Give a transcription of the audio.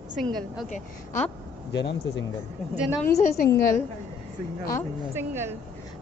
Single, okay. आप? जन्म से सिंगल। जन्म से सिंगल। आप सिंगल।